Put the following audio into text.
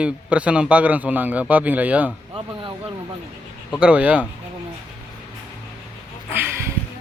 பிரசன்னம் பார்க்குறேன்னு சொன்னாங்க, பார்ப்பீங்களா ஐயா? பார்ப்பங்க, உட்காருங்க, பாருங்க. உட்காரவையா? பார்ப்பங்க.